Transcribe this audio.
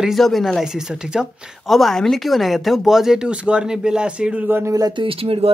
Reserve analysis छ, ठिक छ। अब हामीले के भनेका थियौँ, बजेट उस गर्ने बेला, सेड्युल गर्ने बेला त्यो इस्टिमेट।